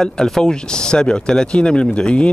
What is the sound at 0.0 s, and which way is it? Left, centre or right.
Speech, centre.